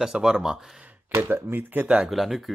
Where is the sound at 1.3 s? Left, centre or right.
Right.